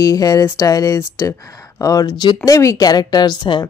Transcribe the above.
Hair stylist और जितने भी कैरेक्टर्स हैं।